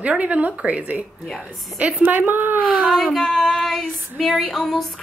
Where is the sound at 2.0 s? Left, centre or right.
Right.